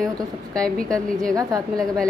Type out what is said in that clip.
हो तो सब्सक्राइब भी कर लीजिएगा, साथ में लगे बेल।